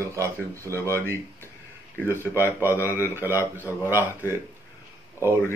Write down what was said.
कासिम सुलेमानी के जो सिपाही पासदारान इनकलाब के सरबराह थे और।